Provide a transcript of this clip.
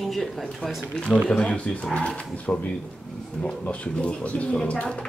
Change it like twice a week. No, you cannot use this already. It's probably not suitable for this fellow.